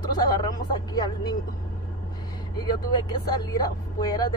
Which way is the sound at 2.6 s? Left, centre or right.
Centre.